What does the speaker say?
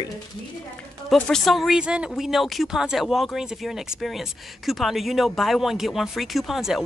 But for some reason, we know coupons at Walgreens, if you're an experienced couponer, you know buy one, get one free coupons at